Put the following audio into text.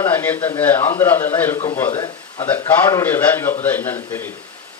நான் நேற்று அங்கே ஆந்திராலெல்லாம் இருக்கும்போது அந்த கார்டுடைய வேல்யூ அப்போ தான் என்னன்னு தெரியுது.